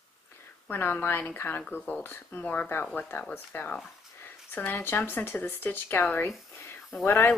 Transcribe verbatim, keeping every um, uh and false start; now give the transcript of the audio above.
Went online and kind of Googled more about what that was about. So then it jumps into the stitch gallery. What I